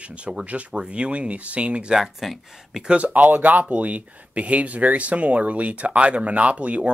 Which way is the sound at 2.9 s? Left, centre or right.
Right.